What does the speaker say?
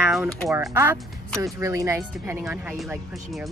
Down or up. So it's really nice depending on how you like pushing your